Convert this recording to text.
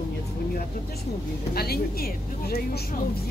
Mnie dzwoniła, to też mówi, że Ale nie, było że już mówi.